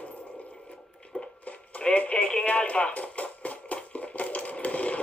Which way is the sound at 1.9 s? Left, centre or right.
Left.